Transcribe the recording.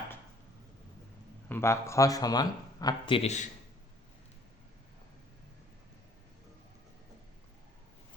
বা খ সমান 38।